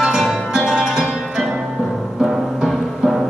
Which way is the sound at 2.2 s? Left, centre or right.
Centre.